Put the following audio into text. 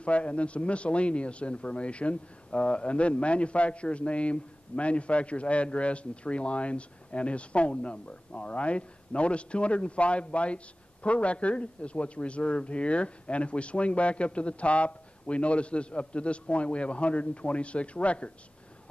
And then some miscellaneous information, and then manufacturer's name, manufacturer's address in 3 lines, and his phone number. All right. Notice 205 bytes per record is what's reserved here, and if we swing back up to the top, we notice this up to this point we have 126 records.